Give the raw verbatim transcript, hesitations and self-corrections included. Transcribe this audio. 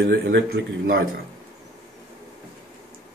Electric igniter.